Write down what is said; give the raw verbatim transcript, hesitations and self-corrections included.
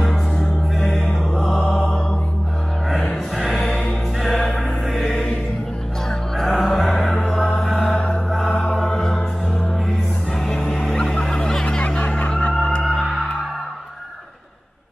You came along and changed everything. Now everyone has the power to be seen.